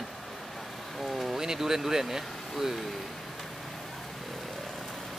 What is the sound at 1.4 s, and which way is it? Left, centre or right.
Speech, centre.